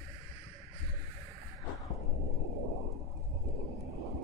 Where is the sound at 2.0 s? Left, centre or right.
Right.